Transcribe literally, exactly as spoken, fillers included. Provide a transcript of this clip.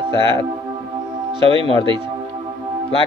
साथ सबै मर्दैछ।